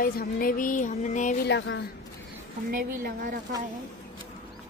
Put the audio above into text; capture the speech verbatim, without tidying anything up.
हमने भी हमने भी लगा हमने भी लगा रखा है।